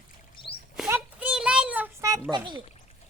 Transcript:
છત્રી લઈ લો, છત્રી.